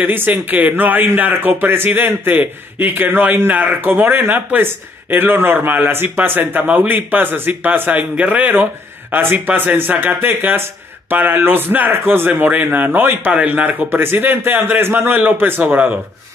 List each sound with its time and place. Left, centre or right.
0.0 s speech: right